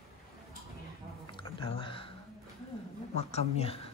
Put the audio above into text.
Adalah makamnya.